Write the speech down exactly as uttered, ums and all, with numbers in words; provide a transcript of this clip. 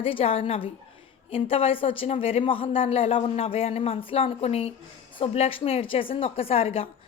జాహ్నవి. ఇంత వయసు వచ్చిన వెర్రి మొహం దానిలో ఎలా ఉన్నావే అని మనసులో అనుకుని సుబ్బలక్ష్మి ఏడ్చేసింది ఒక్కసారిగా.